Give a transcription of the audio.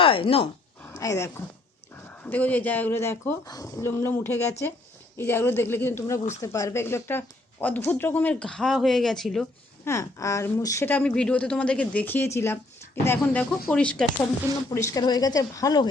No, এই দেখো, দেখো যে জায়গাগুলো দেখো লোম লোম উঠে গেছে। এই জায়গাগুলো দেখলে কিন্তু তোমরা বুঝতে পারবে এগুলো একটা অদ্ভুত রকমের ঘা হয়ে গেছিলো। হ্যাঁ, আর সেটা আমি ভিডিওতে তোমাদেরকে দেখিয়েছিলাম, কিন্তু এখন দেখো পরিষ্কার, সম্পূর্ণ পরিষ্কার হয়ে গেছে আর ভালো হয়ে।